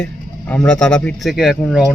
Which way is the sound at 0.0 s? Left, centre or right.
Centre.